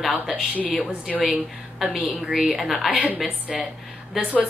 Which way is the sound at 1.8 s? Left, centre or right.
Centre.